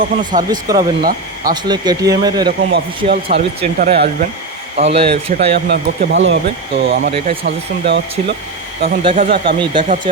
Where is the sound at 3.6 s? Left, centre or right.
Right.